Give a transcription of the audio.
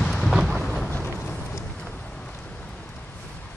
(no speech)